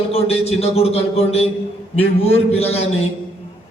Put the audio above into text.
అనుకోండి, చిన్న కొడుకు అనుకోండి, మీ ఊరు పిల్లగాన్ని.